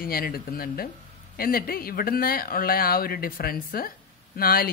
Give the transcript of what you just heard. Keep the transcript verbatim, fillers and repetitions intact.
ഞാൻ എടുക്കുന്നുണ്ട്. എന്നിട്ട് ഇവിടുന്ന് ഉള്ള ആ ഒരു ഡിഫറൻസ് നാല്.